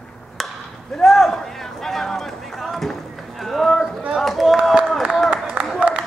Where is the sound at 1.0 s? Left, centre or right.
Centre.